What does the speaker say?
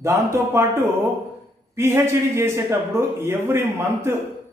దాంతోపాటు పిహెచ్డి చేసేటప్పుడు every month